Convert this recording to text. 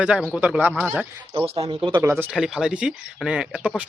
যায় এবং কবুতরগুলা মারা যায়। এই অবস্থায় আমি কবুতরগুলা জাস্ট খালি ফালাই দিছি, মানে এত কষ্ট।